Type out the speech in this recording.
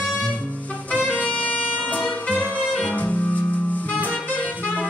(no speech)